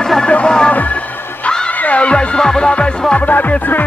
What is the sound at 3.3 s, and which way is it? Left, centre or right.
Music, left.